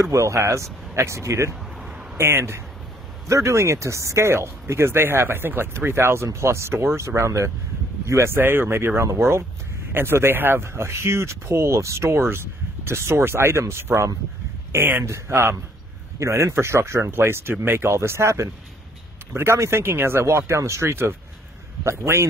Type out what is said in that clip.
Goodwill has executed, and they're doing it to scale because they have, I think, like 3,000 plus stores around the USA or maybe around the world. And so they have a huge pool of stores to source items from and, you know, an infrastructure in place to make all this happen. But it got me thinking as I walked down the streets of like Wayne